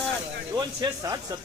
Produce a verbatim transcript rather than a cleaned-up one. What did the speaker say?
दोनशे साठ सत्तर.